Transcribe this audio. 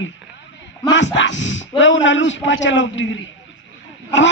Masters, wewe una lose bachelor of degree.